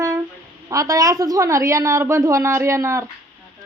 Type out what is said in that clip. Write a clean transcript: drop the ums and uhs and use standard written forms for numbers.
आता असंच होणार, येणार बंद होणार, येणार.